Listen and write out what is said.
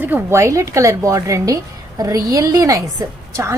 Violet colour border అండి, really nice, చాలా.